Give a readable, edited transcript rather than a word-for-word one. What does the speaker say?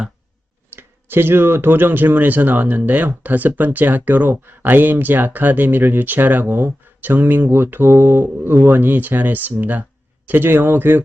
제주도정 질문에서 나왔는데요. 다섯 번째 학교로 IMG 아카데미를 유치하라고 정민구 도의원이 제안했습니다. 제주 영어교육.